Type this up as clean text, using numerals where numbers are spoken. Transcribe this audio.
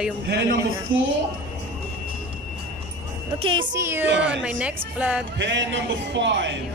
Yung Pair number 4. Okay, see you on my next vlog. Pair number 5.